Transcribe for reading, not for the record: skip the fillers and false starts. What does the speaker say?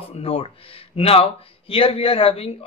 Node. Now here we are having